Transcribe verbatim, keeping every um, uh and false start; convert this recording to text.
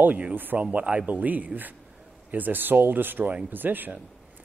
You from what I believe is a soul-destroying position.